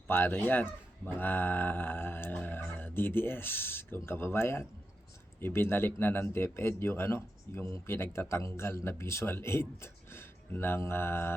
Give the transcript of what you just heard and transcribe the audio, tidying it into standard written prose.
Paano yan, mga DDS, kung kababayan? Ibinalik na ng DepEd yung pinagtatanggal na visual aid ng